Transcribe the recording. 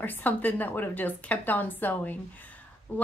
Or something that would have just kept on sewing.